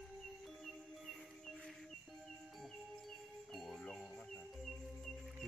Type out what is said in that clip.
Bolong, Mas.